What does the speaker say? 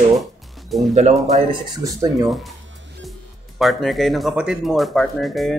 Kung dalawang Kyrie 6 gusto nyo, partner kayo ng kapatid mo or partner kayo.